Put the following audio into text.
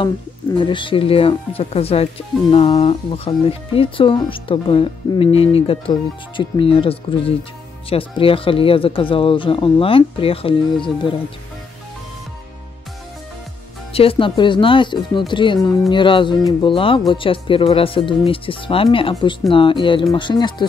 Решили заказать на выходных пиццу, чтобы мне не готовить, чуть-чуть меня разгрузить. Сейчас приехали, я заказала уже онлайн, приехали ее забирать. Честно признаюсь, внутри ни разу не была. Вот сейчас первый раз иду вместе с вами. Обычно я или в машине остаюсь.